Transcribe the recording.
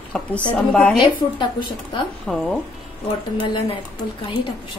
हापूस आंबा आहे. फ्रूट टाकू शकता. हो. वॉटरमेलन, ॲपल काही टाकू शकता.